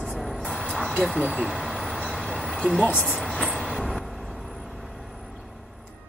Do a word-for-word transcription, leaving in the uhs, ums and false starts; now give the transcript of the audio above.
Definitely. He must.